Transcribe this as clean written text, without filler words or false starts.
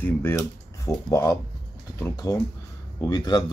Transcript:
بيض فوق بعض، تتركهم وبيتغذوا.